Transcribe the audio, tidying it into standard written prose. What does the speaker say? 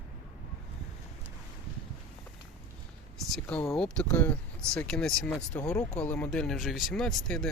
З цікавою оптикою. Це кінець 17-го року, але модельний вже 18-й йде.